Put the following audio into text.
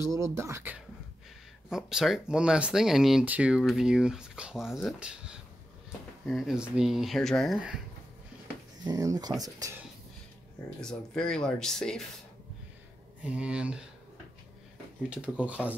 A little dock. Oh, sorry. One last thing. I need to review the closet. Here is the hairdryer and the closet. There is a very large safe and your typical closet.